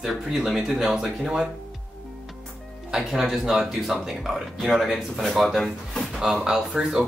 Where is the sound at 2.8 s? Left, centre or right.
Centre.